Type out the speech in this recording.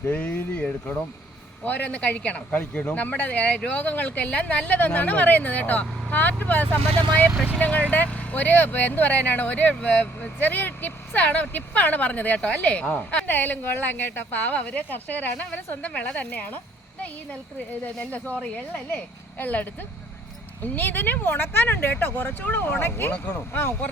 Daily എടുക്കണം. ഓരോന്ന് കഴിക്കണം. കഴിക്കണം. നമ്മുടെ രോഗങ്ങൾക്കെല്ലാം നല്ലതെന്നാണ് പറയുന്നത് കേട്ടോ. ഹാർട്ട് സംബന്ധമായ പ്രശ്നങ്ങളുടെ ഒരു എന്ത് പറയാനാണ്, ഒരു ചെറിയൊരു ടിപ്പാണ് പറഞ്ഞത് കേട്ടോ, അല്ലേ? എന്തായാലും കൊള്ളാം കേട്ടോ. പാവം അവര് കർഷകരാണ്, അവരെ സ്വന്തം വിള തന്നെയാണ്. ദേ ഈ നെല്ല്, സോറി, എള്ളല്ലേ, എള്ളെടുത്ത് ഇനി ഇതിന് ഉണക്കാനുണ്ട് കേട്ടോ, കുറച്ചുകൂടെ ഉണക്കി. ഉണക്കണം. ആ.